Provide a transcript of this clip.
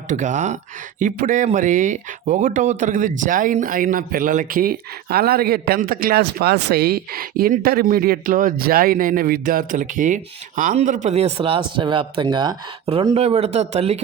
పాటుగా ఇప్పుడే మరి 1వ తరగతి జాయిన్ అయిన పిల్లలకి, అలాగే 10th class pass అయ్యి ఇంటర్మీడియట్లో జాయిన్ అయిన విద్యార్థులకి ఆంధ్రప్రదేశ్ రాష్ట్ర వ్యాప్తంగా రెండో విడత తల్లికి.